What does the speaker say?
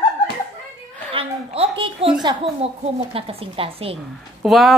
Ang okay ko sa humok-humok na kasing-kasing. Wow.